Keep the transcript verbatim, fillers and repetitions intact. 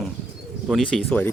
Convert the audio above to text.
ตัวนี้สีสวย.